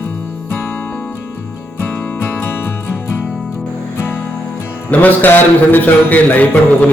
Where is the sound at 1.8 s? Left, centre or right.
Left.